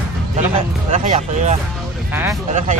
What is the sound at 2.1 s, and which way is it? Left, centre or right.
Speech, centre.